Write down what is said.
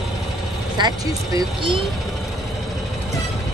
Is that too spooky?